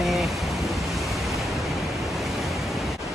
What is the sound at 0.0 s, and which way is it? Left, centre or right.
Pink noise, centre.